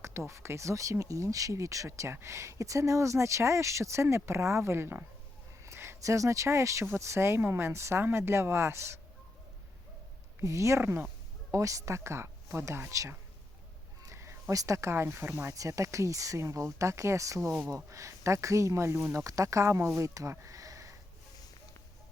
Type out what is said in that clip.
Трактовки, зовсім інші відчуття. І це не означає, що це неправильно. Це означає, що в цей момент саме для вас вірно ось така подача. Ось така інформація, такий символ, таке слово, такий малюнок, така молитва.